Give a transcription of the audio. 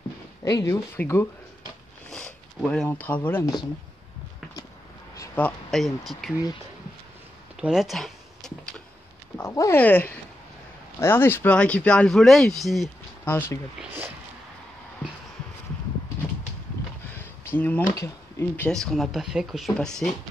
Eh, il est où le frigo? Ou elle est en travaux là, il me semble. Je sais pas. Ah, il y a une petite cuillette. Toilette. Ah ouais. Regardez, je peux récupérer le volet et puis... Ah, je rigole. Puis il nous manque une pièce qu'on n'a pas fait, que je suis passée.